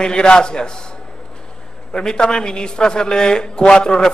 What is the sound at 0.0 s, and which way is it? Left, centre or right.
Speech, left.